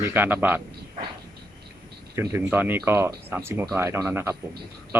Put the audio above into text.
มีการระบาด จนถึงตอนนี้ก็ 36 รายเท่านั้นนะครับผมเรา